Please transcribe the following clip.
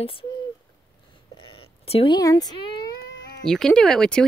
Two hands. You can do it with two